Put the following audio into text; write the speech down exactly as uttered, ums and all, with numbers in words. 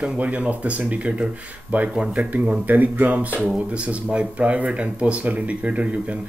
M version of this indicator by contacting on Telegram. So this is my private and personal indicator. You can